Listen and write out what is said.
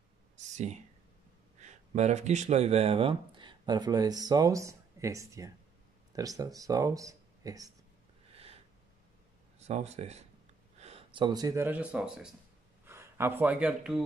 C. Beref kîş lay ve eve؟ Beref lay south east ye. درسته؟ South east. South east. 130 derece south east. Ev xwe eger tu.